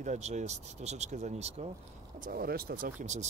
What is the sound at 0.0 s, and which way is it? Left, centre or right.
Speech, right.